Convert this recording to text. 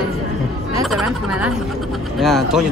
I have to run for my life. Yeah, I told you.